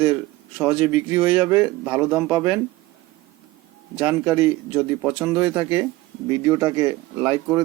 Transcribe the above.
সহজে বিক্রি হয়ে যাবে, ভালো দাম পাবেন। জানকারি যদি পছন্দ হয়ে থাকে ভিডিওটাকে লাইক করে।